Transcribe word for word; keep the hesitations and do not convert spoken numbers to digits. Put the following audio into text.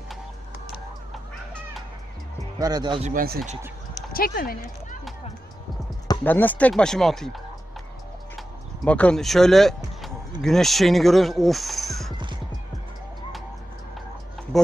Ver hadi azıcık ben seni çekeyim. Çekme beni. Lütfen. Ben nasıl tek başıma atayım? Bakın şöyle güneş şeyini görüyoruz. Of.